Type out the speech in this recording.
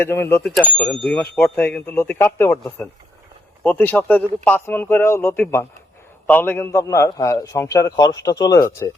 জমি লতি চাষ করেন, 2 মাস পর থেকে কিন্তু লতি কাটতে পারতেছেন। প্রতি সপ্তাহে যদি 5 মণ করেও লতি পান, তাহলে কিন্তু আপনার সংসারের খরচটা চলে যাচ্ছে।